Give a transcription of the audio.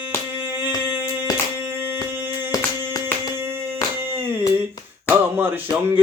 আমার সঙ্গে।